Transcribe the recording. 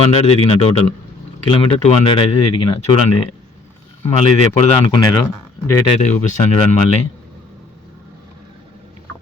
200 తిరిగిన total kilometre 200 అయితే తిరిగిన. చూడండి మళ్ళీ ఇది ఎప్పుడుదా అనుకున్నారు, డేట్ అయితే చూపిస్తాను చూడండి మళ్ళీ.